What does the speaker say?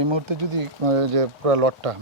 এই মুহূর্তে যদি যে পুরো লটটা।